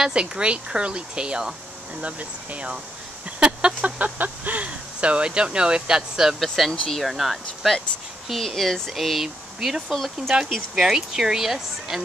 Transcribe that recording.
Has a great curly tail. I love his tail. So I don't know if that's a Basenji or not, but he is a beautiful looking dog. He's very curious, and